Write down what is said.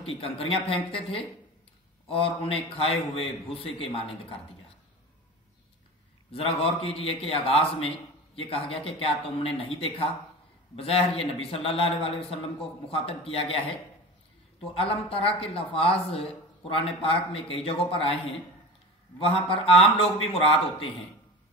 की कंकरियां फेंकते थे और उन्हें खाए हुए भूसे के मानिंद कर दिया। ज़रा गौर कीजिए कि आगाज़ में ये कहा गया कि क्या तुमने नहीं देखा, बज़ाहिर ये नबी सल्लल्लाहु अलैहि वसल्लम को मुखातब किया गया है। तो अलम तरा के लफ़ाज़ कुरान पाक में कई जगहों पर आए हैं, वहाँ पर आम लोग भी मुराद होते हैं।